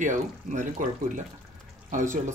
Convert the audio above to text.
ആവും, എന്നാലും കുഴപ്പമില്ല. ആവശ്യമുള്ള.